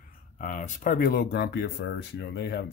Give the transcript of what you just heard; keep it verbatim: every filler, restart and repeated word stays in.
Uh, she'll probably be a little grumpy at first. You know, they haven't